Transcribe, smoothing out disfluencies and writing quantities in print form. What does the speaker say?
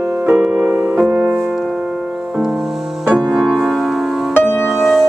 (no speech)